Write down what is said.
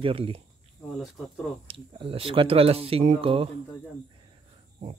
Girly. Oh, alas 4. Alas 4, alas 5. Punta dyan.